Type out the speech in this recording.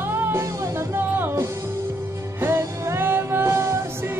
I wanna know, have you ever seen?